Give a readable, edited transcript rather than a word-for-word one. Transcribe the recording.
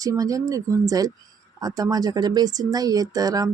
म्हणजे निघून जाईल. आता माझ्याकडे बेसिन नाही आहे तर.